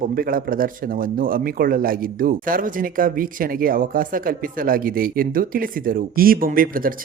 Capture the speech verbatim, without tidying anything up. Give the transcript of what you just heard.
ಬೊಂಬೆಗಳ ಪ್ರದರ್ಶನವನ್ನು ಹಮ್ಮಿಕೊಳ್ಳಲಾಗಿದ್ದು, ಸಾರ್ವಜನಿಕ ವೀಕ್ಷಣೆಗೆ ಅವಕಾಶ ಕಲ್ಪಿಸಲಾಗಿದೆ ಎಂದು ತಿಳಿಸಿದರು. ಈ ಬೊಂಬೆ ಪ್ರದರ್ಶನ.